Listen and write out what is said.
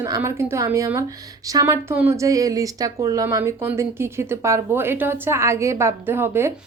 আমার কিন্তু আমি আমার সামর্থ্য অনুযায়ী এই লিস্টটা করলাম, আমি কোন দিন কী খেতে পারবো এটা হচ্ছে আগে ভাবতে হবে।